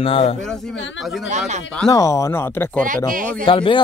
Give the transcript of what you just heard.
Nada. Pero así no estaba contando. No, no, tres cortes, no. Tal vez.